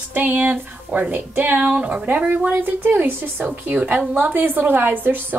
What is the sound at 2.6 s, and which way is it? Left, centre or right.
Speech, right.